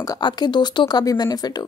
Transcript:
होगा, आपके दोस्तों का भी बेनिफिट होगा।